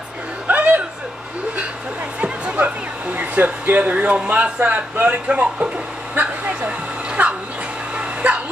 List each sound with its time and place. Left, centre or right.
0.5 s music: right
2.1 s music: right
2.5 s speech: right
6.1 s a sound: right
7.1 s music: right
7.9 s a sound: right